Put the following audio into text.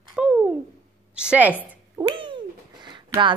6. Уи! Раз.